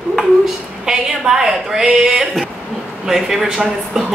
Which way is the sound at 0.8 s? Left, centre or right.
Centre.